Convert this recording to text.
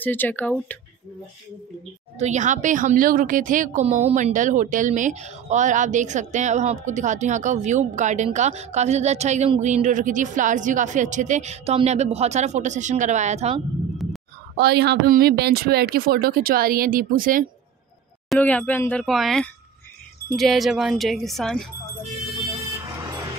से चेकआउट। तो यहाँ पे हम लोग रुके थे कुमाऊं मंडल होटल में और आप देख सकते हैं, अब हम आपको दिखाती हूँ यहाँ का व्यू गार्डन का। काफ़ी ज़्यादा अच्छा एकदम ग्रीन रोड रखी थी, फ्लावर्स भी काफ़ी अच्छे थे। तो हमने यहाँ पे बहुत सारा फ़ोटो सेशन करवाया था। और यहाँ पे मम्मी बेंच पे बैठ के फ़ोटो खिंचवा रही हैं दीपू से। लोग यहाँ पे अंदर को आए हैं। जय जवान जय किसान।